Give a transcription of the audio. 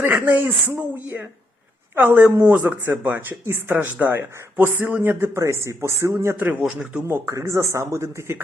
Не існує. Але мозок це бачить і страждає. Посилення депресії, посилення тривожних думок, криза самоідентифікації.